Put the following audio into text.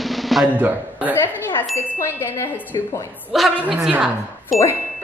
Under. Stephanie has 6 points, Dana has 2 points. Well, how many points do you have? 4.